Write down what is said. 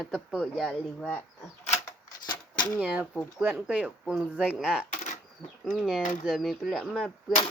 Tơ pô ya liu ạ. Nhà phủ puôn ꞌcọ dú pung dêng ạ. Nhà giờ ꞌmí ꞌcọ ꞌlẹo ꞌmá puôn.